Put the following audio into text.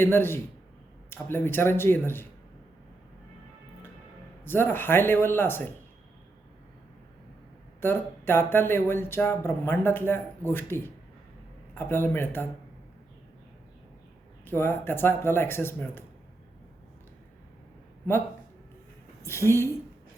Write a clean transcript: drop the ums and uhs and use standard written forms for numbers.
Energy, आपल्या विचारांची energy जर हाय लेवलला असेल तर त्या त्या लेवलच्या ब्रह्मांडातल्या गोष्टी आपल्याला मिळतात किंवा त्याचा आपल्याला ॲक्सेस मिळतो. मग ही